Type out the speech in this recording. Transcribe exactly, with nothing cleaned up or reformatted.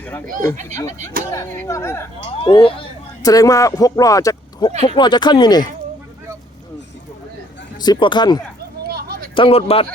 โอ้แสดงมาหกล้อจะหกหกล้อจะขั้นอยู่นี่ สิบกว่าคัน ทั้งรถบัส